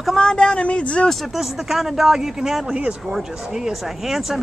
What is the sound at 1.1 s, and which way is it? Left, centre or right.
Speech, centre.